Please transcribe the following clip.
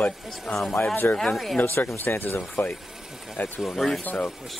But I observed no circumstances of a fight at 209. So.